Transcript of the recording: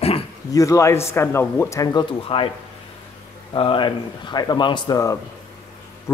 Utilize kind of wood tangle to hide and hide amongst the